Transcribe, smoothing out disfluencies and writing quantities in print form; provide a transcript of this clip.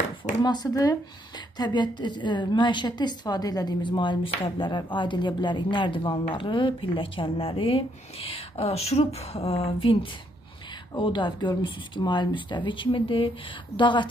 Formasıdır. Təbiət, məişətdə istifadə elədiyimiz mail müstəvilərə aid eləyə bilərik nərdivanları, pilləkənləri, şurup, vint, o da görmüsünüz ki, mail müstəvi kimidir. Dağ.